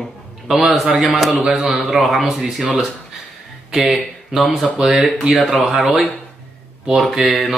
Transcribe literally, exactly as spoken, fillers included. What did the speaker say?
Vamos a estar llamando a lugares donde no trabajamos y diciéndoles que no vamos a poder ir a trabajar hoy porque no.